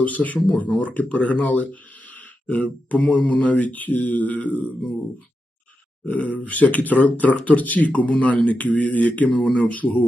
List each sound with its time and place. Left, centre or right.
0.0 s speech: left
6.1 s speech: left